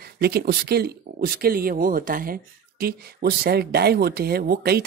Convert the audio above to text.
लेकिन उसके लिए वो होता है कि वो सेल डाई होते हैं, वो कई।